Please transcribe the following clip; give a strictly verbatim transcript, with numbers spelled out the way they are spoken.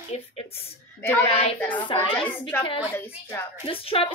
If it's the right size because the strap.